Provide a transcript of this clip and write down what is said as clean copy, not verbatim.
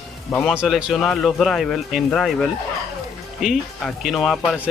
Vamos a seleccionar los drivers en driver y aquí nos va a aparecer.